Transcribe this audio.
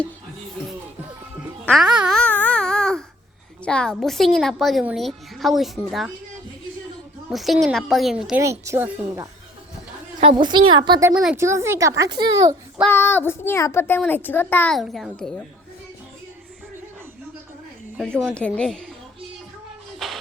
자, 못생긴 아빠 괴물이 하고 있습니다. 못생긴 아빠 괴물 때문에 죽었습니다. 자, 못생긴 아빠 때문에 죽었으니까 박수! 와, 못생긴 아빠 때문에 죽었다. 이렇게 하면 돼요. 이렇게 하면 되는데.